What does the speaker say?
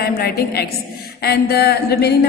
I am writing x, and the remaining